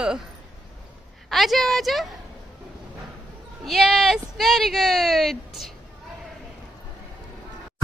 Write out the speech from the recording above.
आ जाओ आ जाओ। Yes, very good.